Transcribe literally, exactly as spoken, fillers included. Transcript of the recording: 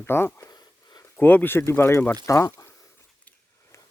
வட்டம், கோபிச்செட்டிப்பாளையம் வட்டம்.